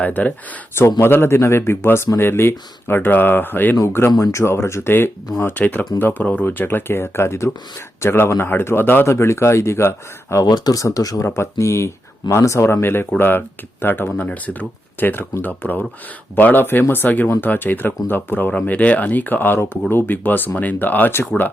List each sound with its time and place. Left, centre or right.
0.0 s speech: left
0.8 s speech: left
4.2 s speech: left
10.4 s speech: left
11.3 s speech: left
12.8 s speech: left